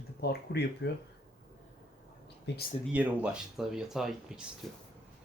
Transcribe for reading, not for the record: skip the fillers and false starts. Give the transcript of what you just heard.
Parkur yapıyor. Gitmek istediği yere ulaştı tabii, yatağa gitmek istiyor.